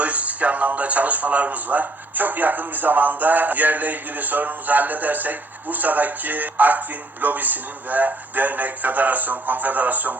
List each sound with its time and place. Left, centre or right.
0.0 s a man's voice: right